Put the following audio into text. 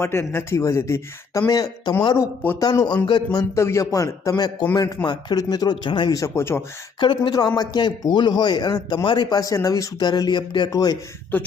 માટે નથી વધતી. તમે તમારું પોતાનું અંગત મંતવ્ય પણ તમે કોમેન્ટમાં ખેડૂત મિત્રો જણાવી શકો છો. ખેડૂત મિત્રો, આમાં ક્યાંય ભૂલ હોય અને તમારી પાસે નવી સુધારેલી અપડેટ હોય તો.